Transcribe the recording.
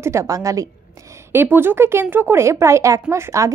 প্রতিটা বাঙালি। এই পুজোকে কেন্দ্র করে প্রায় এক মাস আগে।